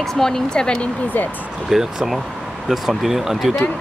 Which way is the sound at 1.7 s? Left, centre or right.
Centre.